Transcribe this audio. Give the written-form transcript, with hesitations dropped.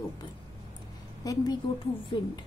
Open. Then we go to wind.